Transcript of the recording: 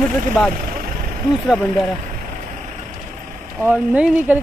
Kilometre के बाद दूसरा भंडारा। और नई नई।